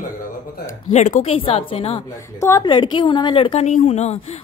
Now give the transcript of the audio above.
लग रहा था, पता है? लड़कों के हिसाब से ना। तो आप लड़के हो ना, मैं लड़का नहीं हूँ ना।